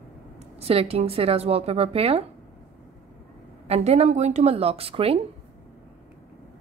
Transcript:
Selecting set as wallpaper pair, and then I'm going to my lock screen.